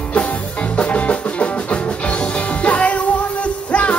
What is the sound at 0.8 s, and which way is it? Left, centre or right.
Music, left.